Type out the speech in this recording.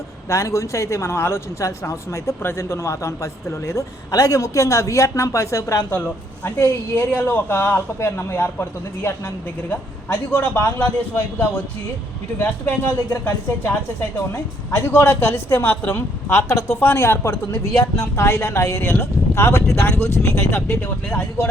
దాని గురించి అయితే మనం ఆలోచించాల్సిన అవసరం అయితే ప్రజెంట్ ఉన్న వాతావరణ పరిస్థితుల్లో లేదు. అలాగే ముఖ్యంగా వియత్నాం పరిసర ప్రాంతాల్లో అంటే ఈ ఏరియాలో ఒక అల్పపీడనం ఏర్పడుతుంది వియత్నాం దగ్గరగా. అది కూడా బంగ్లాదేశ్ వైపుగా వచ్చి ఇటు వెస్ట్ బెంగాల్ దగ్గర కలిసే ఛాన్సెస్ అయితే ఉన్నాయి. అది కూడా కలిస్తే మాత్రం అక్కడ తుఫాను ఏర్పడుతుంది వియత్నాం, థాయిలాండ్ ఆ ఏరియాలో. కాబట్టి దాని గురించి మీకైతే అప్డేట్ ఇవ్వట్లేదు. అది కూడా.